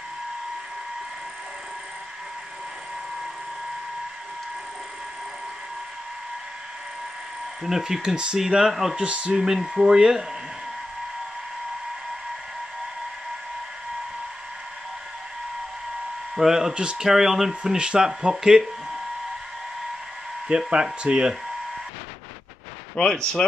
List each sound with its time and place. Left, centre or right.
7.6 s speech: centre
8.9 s speech: right
9.3 s speech: centre
16.3 s speech: centre
20.4 s speech: right
22.9 s speech: centre